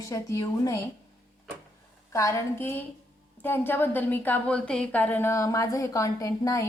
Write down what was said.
आयुष्यात येऊ नये. कारण की त्यांच्याबद्दल मी का बोलते, कारण माझं हे कॉन्टेंट नाही.